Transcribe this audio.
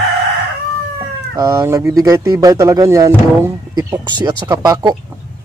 Ang nagbibigay tibay talaga niyan yung epoxy at saka pako.